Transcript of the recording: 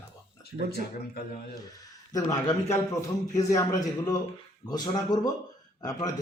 বলছি আগামীকাল জানা যাবে? দেখুন, আগামীকাল প্রথম ফেজে আমরা যেগুলো ঘোষণা করব আপনারা।